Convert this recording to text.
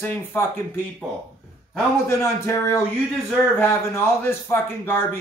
Same fucking people. Hamilton, Ontario, you deserve having all this fucking garbage.